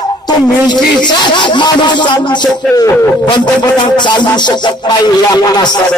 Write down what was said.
तो मिलिटरीचाच माणूस चालू शकतो, पंतप्रधान चालू शकत नाही. हे आपण असणार.